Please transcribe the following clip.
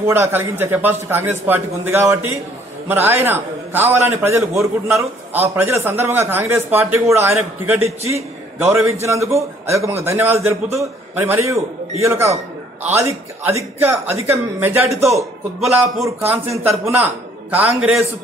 కూడా కలిగించే కెపాసిటీ కాంగ్రెస్ పార్టీకి ఉంది కాబట్టి మరి ఆయన కావాలని ప్రజలు కోరుకుంటున్నారు. ఆ ప్రజల సందర్భంగా కాంగ్రెస్ పార్టీ కూడా ఆయనకు టికెట్ ఇచ్చి గౌరవించినందుకు అది ఒక మాకు ధన్యవాదాలు తెలుపుతూ మరియు ఈ యొక్క అధిక మెజార్టీతో కుత్బుల్లాపూర్ కాన్స్టిట్యూన్సీ తరఫున కాంగ్రెస్.